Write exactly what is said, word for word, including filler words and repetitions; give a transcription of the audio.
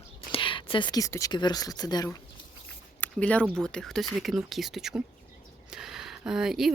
Це з кісточки виросло це дерево. Біля роботи хтось викинув кісточку. Е, І